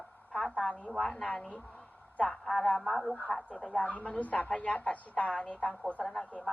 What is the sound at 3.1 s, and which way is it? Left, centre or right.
Speech, left.